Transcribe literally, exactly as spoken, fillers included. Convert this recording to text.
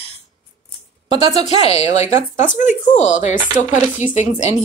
But that's okay. Like that's, that's really cool. There's still quite a few things in